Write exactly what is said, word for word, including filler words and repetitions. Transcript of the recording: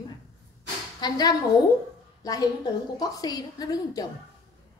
Thành ra mủ là hiện tượng của cocci đó, nó đứng chùm.